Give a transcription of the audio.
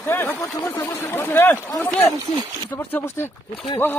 পড়ছে পড়ছে পড়ছে পড়ছে পড়ছে পড়ছে।